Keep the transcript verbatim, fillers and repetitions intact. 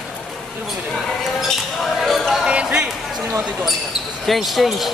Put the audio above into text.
Sino bumili? Sino yung mga dito kanina? Change, change.